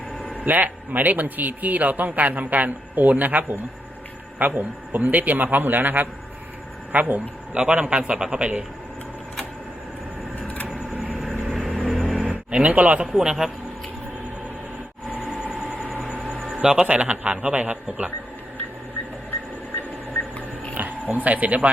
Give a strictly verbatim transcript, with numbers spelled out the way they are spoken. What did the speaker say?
และหมายเลขบัญชีที่เราต้องการทำการโอนนะครับ ผม ครับผม ผมได้เตรียมมาพร้อมหมดแล้วนะครับ ครับผม เราก็ทำการสอดบัตรเข้าไปเลย จากนั้นก็รอสักครู่นะครับ เราก็ใส่รหัสผ่านเข้าไปครับหกหลัก อ่ะผมใส่เสร็จเรียบร้อย